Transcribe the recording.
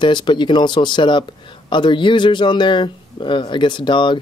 This, but you can also set up other users on there, I guess a dog.